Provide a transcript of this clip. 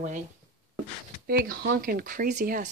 Big honking crazy ass.